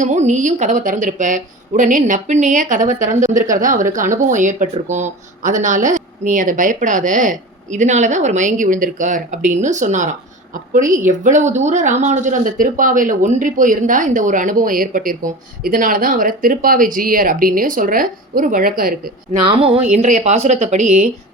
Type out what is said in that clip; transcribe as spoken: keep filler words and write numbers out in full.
நீயும் கதவை திறந்திருப்ப, உடனே நப்பின்னையே கதவை திறந்து வந்திருக்கிறதா அவருக்கு அனுபவம் ஏற்பட்டிருக்கும். அதனால நீ அதை பயப்படாத, இதனாலதான் அவர் மயங்கி விழுந்திருக்கார் அப்படின்னு சொன்னாராம். அப்படி எவ்வளவு தூரம் ராமானுஜர் அந்த திருப்பாவையில ஒன்றி போயிருந்தா இந்த ஒரு அனுபவம் ஏற்பட்டிருக்கும். இதனாலதான் அவரை திருப்பாவை ஜீயர் அப்படின்னு சொல்ற ஒரு வழக்கம் இருக்கு. நாமும் இன்றைய பாசுரத்தைப்படி.